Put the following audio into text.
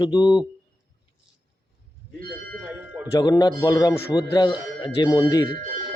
শুধু জগন্নাথ বলরাম সুভদ্রা যে মন্দির,